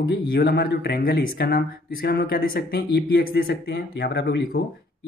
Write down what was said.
ये वाला हमारा जो ट्रायंगल है इसका नाम, तो इसका नाम हम लोग क्या दे सकते हैं, APX दे सकते हैं। तो यहाँ पर आप लोग लिखो।